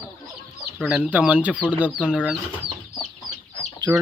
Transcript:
చూడండి ఎంత మంచి ఫుడ్ దొరుకుతుంది చూడండి. చూడండి.